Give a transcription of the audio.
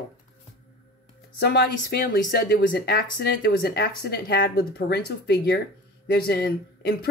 Somebody's family said there was an accident. There was an accident had with a parental figure. There's an